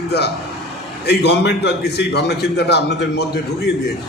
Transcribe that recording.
এই গভর্নমেন্ট আজকে সেই ভাবনা চিন্তাটা আপনাদের মধ্যে ঢুকিয়ে দিয়েছে।